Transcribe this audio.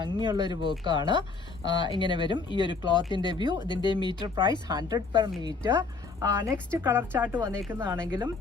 ഭംഗിയുള്ള ഒരു വർക്കാണ്. ഇങ്ങനെ വരും ഈ ഒരു ക്ലോത്തിന്റെ വ്യൂ. ഇതിന്റെ metre price 100 per metre. Next colour chart വന്നേക്കുന്നതാണെങ്കിലും.